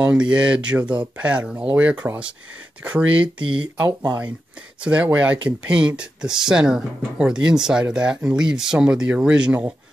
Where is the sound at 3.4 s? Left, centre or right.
Right.